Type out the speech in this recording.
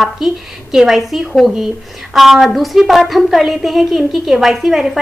आपकी केवाईसी होगी। दूसरी बात हम कर लेते हैं कि इनकी केवाईसी वेरीफाई।